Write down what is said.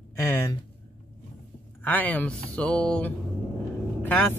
And I am so constantly.